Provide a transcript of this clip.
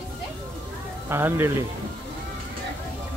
Ándele.